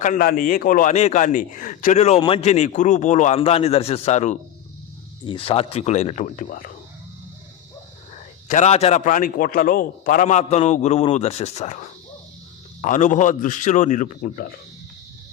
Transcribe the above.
అఖండాన్ని, ఏకంలో అనేకాన్ని, చెడులో మంచిని, కురూపంలో అందాన్ని దర్శిస్తారు ఈ సాత్వికులైనటువంటి వారు. చరాచర ప్రాణి కోట్లలో పరమాత్మను గురువును దర్శిస్తారు, అనుభవ దృష్టిలో నిలుపుకుంటారు.